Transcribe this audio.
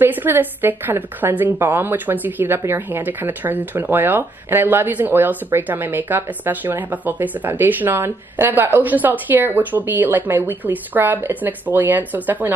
Basically this thick kind of cleansing balm, which once you heat it up in your hand, it kind of turns into an oil. And I love using oils to break down my makeup, especially when I have a full face of foundation on. Then I've got Ocean Salt here, which will be like my weekly scrub. It's an exfoliant, so it's definitely